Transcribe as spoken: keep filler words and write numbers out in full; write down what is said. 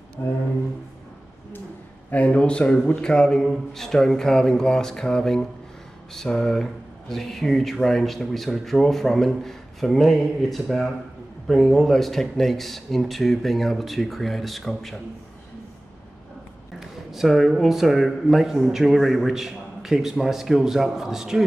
Um, and also wood carving, stone carving, glass carving. So there's a huge range that we sort of draw from, and for me it's about bringing all those techniques into being able to create a sculpture. So also making jewellery, which keeps my skills up for the students.